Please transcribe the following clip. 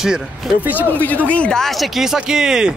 Mentira. Eu fiz tipo um vídeo do guindaste aqui, só que...